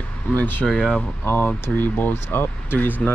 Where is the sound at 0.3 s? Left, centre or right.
Left.